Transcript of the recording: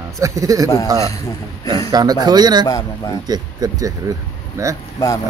ស្អីដូចថាការនឹកឃើញណា បាទបងបាទ ចេះគិតចេះរឹសណា បាទ។